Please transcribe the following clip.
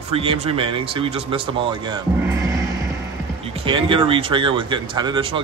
Free games remaining. See, we just missed them all again. You can get a retrigger with getting 10 additional